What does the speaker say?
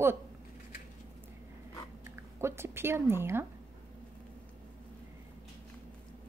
꽃이 피었네요.